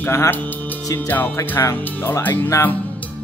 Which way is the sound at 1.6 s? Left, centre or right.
Left.